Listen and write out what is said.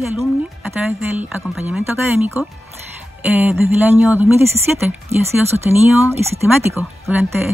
Y alumni a través del acompañamiento académico desde el año 2017 y ha sido sostenido y sistemático durante